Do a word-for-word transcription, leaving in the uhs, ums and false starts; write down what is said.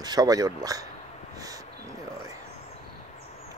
Savanyodva. Jaj.